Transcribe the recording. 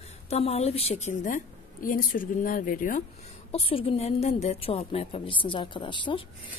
Damarlı bir şekilde yeni sürgünler veriyor. O sürgünlerinden de çoğaltma yapabilirsiniz arkadaşlar.